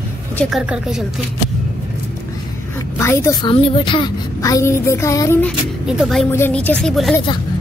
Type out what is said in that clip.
नीचे कर करके चलते हैं। भाई तो सामने बैठा है, भाई ने नहीं देखा यार इन्हें, नहीं तो भाई मुझे नीचे से ही बुला लेता।